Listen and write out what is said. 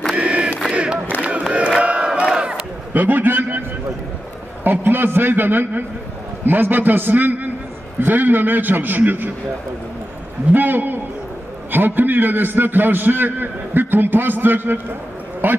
Ve bugün Abdullah Zeydan'ın mazbatasının verilmemeye çalışılıyor. Bu halkın iradesine karşı bir kumpastır.